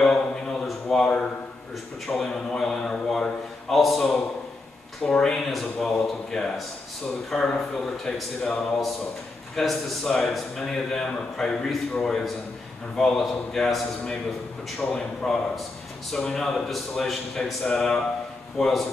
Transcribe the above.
And we know there's water, there's petroleum and oil in our water. Also, chlorine is a volatile gas, so the carbon filter takes it out also. Pesticides, many of them are pyrethroids and volatile gases made with petroleum products. So we know that distillation takes that out, boils the